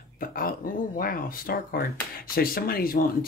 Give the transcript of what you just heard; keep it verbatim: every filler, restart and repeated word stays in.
But, oh, oh wow, star card. So somebody's wanting